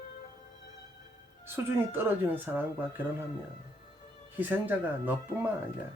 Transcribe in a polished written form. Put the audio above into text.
수준이 떨어지는 사람과 결혼하면 희생자가 너뿐만 아니라.